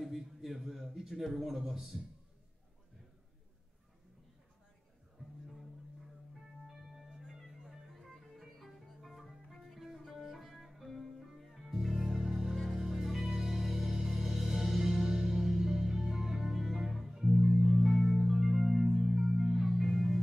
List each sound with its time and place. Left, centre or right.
0.0 s a sound: centre
6.7 s music: centre
11.7 s music: centre